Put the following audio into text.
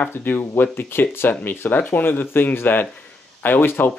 To do what the kit sent me. So that's one of the things that I always tell